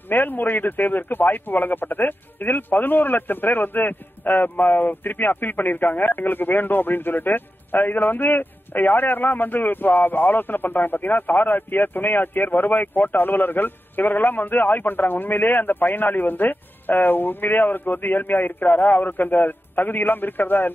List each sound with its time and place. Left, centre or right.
0.1 s speech: left